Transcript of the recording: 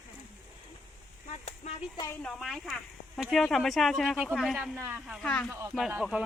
มาวิจัยหน่อไม้ค่ะ มาเที่ยวธรรมชาติใช่ไหมคะคุณแม่ ดำนาค่ะ ค่ะ มาออกกำลัง